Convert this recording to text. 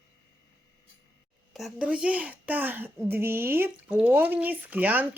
Так, друзі, та дві повні склянки.